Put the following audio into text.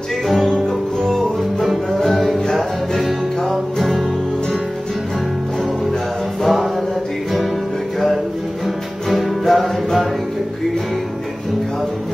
จริงก็พูดมาเลยแค่หนึ่งคำ ต่อหน้าฟ้าและดินด้วยกัน ได้ไหมแค่เพียงหนึ่งคำ